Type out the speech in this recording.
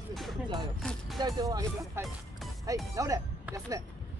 左手を上げて、はい。はい、直れ、休め。